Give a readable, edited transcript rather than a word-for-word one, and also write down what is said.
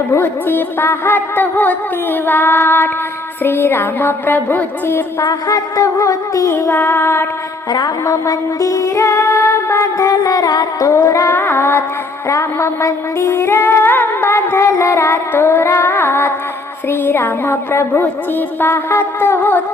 प्रभूची पाहत होती वाट, श्रीराम प्रभूची पाहत होती वाट. राम मंदिर बांधल रातोरात, राम मंदिर बांधल रातोरात, श्रीराम प्रभूची पाहत होती.